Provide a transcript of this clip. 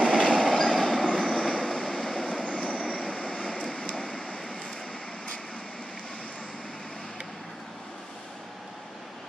(no speech)